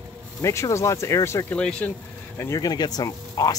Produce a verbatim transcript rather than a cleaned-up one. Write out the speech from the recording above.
Make sure there's lots of air circulation and you're gonna get some awesome